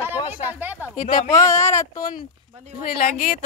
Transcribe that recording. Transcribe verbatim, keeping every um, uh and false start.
Y te puedo dar a tu un rilanguito.